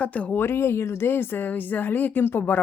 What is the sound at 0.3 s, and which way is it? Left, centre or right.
Speech, left.